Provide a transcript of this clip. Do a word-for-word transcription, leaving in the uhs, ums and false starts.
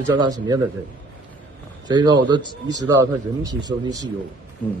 知道他什么样的人，所以说我都意识到他人品说不定是有。嗯。